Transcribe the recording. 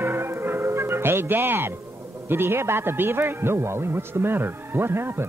Hey, Dad, did you hear about the beaver? No, Wally, what's the matter? What happened?